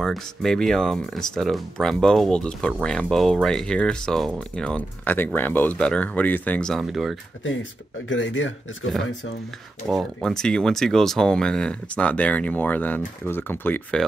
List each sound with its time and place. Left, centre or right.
0.0 s speech: centre
8.1 s speech: left
9.8 s speech: centre